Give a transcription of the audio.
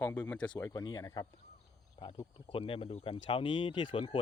คลองบึงมันจะสวยกว่านี้นะครับ พาทุกคนได้มาดูกันเช้านี้ที่สวนครัว